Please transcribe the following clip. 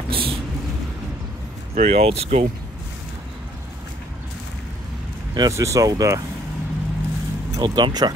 Very old school. How's this old dump truck?